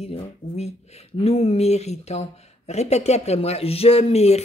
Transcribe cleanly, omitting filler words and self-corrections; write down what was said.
Là. Oui, nous méritons. Répétez après moi, je mérite.